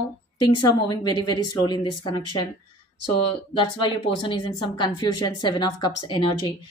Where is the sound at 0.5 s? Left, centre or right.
Centre.